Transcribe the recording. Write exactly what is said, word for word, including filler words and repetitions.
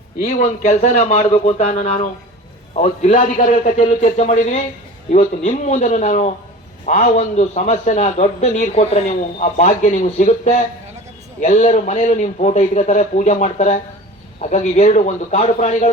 ಈ ಒಂದು ಕೆಲಸನ ಮಾಡಬೇಕು ಅಂತ ನಾನು ಅವತ್ತು ಜಿಲ್ಲಾಧಿಕಾರಿಗಳ ಕಚೇರಿಯಲ್ಲೂ ಚರ್ಚೆ ಮಾಡಿದ್ವಿ. ಇವತ್ತು ನಿಮ್ಮ ಮುಂದೆ ನಾನು ಆ ಒಂದು ಸಮಸ್ಯೆನ ದೊಡ್ಡ ನೀರು ಕೊಟ್ರೆ ನೀವು ಆ ಭಾಗ್ಯ ನಿಮ್ಗೆ ಸಿಗುತ್ತೆ. ಎಲ್ಲರೂ ಮನೆಯಲ್ಲೂ ನಿಮ್ಮ ಫೋಟೋ ಇಟ್ಕೋತಾರೆ, ಪೂಜೆ ಮಾಡ್ತಾರೆ. ಹಾಗಾಗಿ ಇವೆರಡು, ಒಂದು ಕಾಡು ಪ್ರಾಣಿಗಳು.